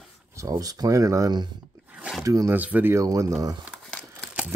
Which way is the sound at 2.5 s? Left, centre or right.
Right.